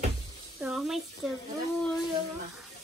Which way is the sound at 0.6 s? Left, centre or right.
Centre.